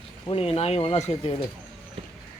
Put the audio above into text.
பூனையும் நாயும் ஒன்றா சேர்த்து விடு.